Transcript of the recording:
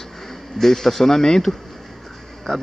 de estacionamento. Cada